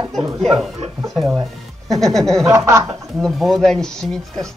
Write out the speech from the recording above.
と拭けよ。それお前。その膨大に染みつかし。